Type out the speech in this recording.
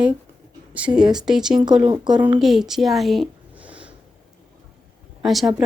Stitching करून घ्यायची आहे. अशा.